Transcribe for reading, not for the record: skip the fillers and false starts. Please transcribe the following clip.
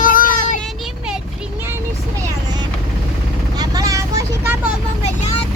അമ്മേന്റെയും wedding ആനിവേഴ്സറിയാണ്. നമ്മൾ ആഘോഷിക്കാൻ പോകുമ്പോൾ വല്ലാത്ത.